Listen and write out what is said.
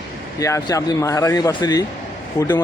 ही आमची आपली महाराणी बसली फोटो.